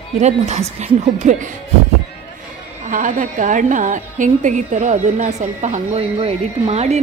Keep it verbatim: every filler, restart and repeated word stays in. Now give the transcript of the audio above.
ಇರೋದು ನನ್ನ ಹಸ್ಬೆಂಡ್ ಒಬ್ಬರೇ ಆದ ಕಾರಣ ಹೆಂಗೆ ತೆಗಿತಾರೋ ಅದನ್ನು ಸ್ವಲ್ಪ ಹಂಗೋ ಹಿಂಗೋ ಎಡಿಟ್ ಮಾಡಿ.